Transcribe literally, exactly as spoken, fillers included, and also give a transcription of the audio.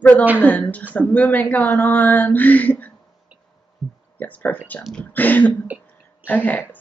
Rhythm and some movement going on. Yes, perfect, Jen. Okay.